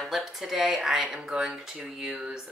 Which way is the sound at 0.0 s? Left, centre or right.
Centre.